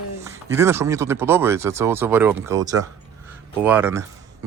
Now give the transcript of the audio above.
Єдине, що мені тут не подобається, це оця варенка, оця поварене.